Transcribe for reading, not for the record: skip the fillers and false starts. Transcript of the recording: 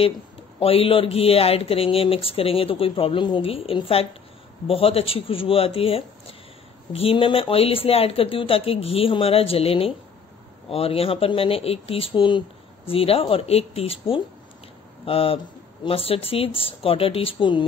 Oil और घी add करेंगे, mix करेंगे तो कोई प्रॉब्लम होगी। इनफैक्ट बहुत अच्छी खुशबू आती है। घी में मैं ऑयल इसलिए ऐड करती हूँ ताकि घी हमारा जले नहीं। और यहाँ पर मैंने 1 टीस्पून ज़ीरा और 1 teaspoon mustard seeds, quarter teaspoon.